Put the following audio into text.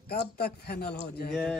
कब तक फाइनल हो जाएगा?